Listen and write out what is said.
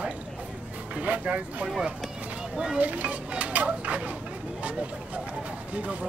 Good luck, guys. Play well. Here you go, bro.